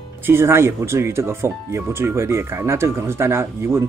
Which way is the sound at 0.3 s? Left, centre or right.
Right.